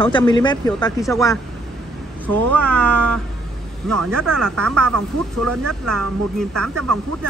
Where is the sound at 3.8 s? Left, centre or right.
Right.